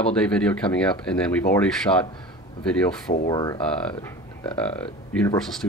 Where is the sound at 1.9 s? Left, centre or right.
Centre.